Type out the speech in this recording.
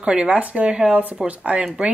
Cardiovascular health, supports eye and brain.